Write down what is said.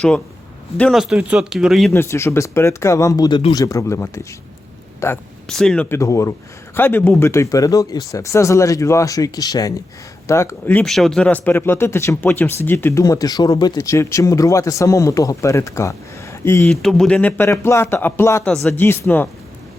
Що 90% вірогідності, що без передка вам буде дуже проблематично. Так, сильно під гору. Хай би був би той передок і все. Все залежить від вашої кишені. Так? Ліпше один раз переплатити, чим потім сидіти, думати, що робити, чи мудрувати самому того передка. І то буде не переплата, а плата за дійсно.